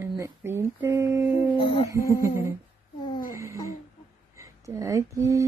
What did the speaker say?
Anak pintar. Caki.